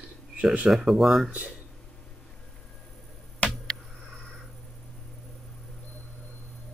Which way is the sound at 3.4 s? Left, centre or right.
Left.